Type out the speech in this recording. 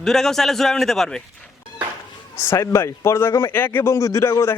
দুটা কেউ চাইলে জোড়াও নিতে পারবে। সাইদ ভাই, পর্যায়ক্রমে 1 এবং 2 দুটা করে।